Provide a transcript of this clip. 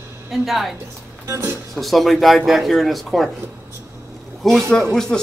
And died. So somebody died back here in this corner. Who's the